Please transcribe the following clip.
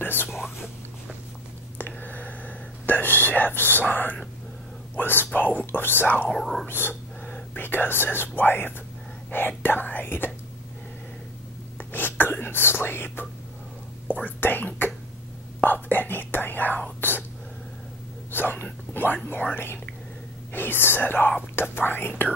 This one. The chef's son was full of sorrows because his wife had died. He couldn't sleep or think of anything else. So one morning he set off to find her.